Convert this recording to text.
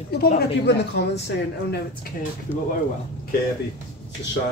You'll probably get people in the comments saying, oh no, it's Kirkby, but oh well. Kirkby. It's a